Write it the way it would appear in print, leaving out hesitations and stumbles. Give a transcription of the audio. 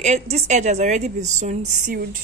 This edge has already been sewn, sealed.